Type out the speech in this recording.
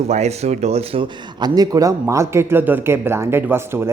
Wires, doors అన్నీ కూడా మార్కెట్లో దొరికే బ్రాండెడ్ వస్తువులే.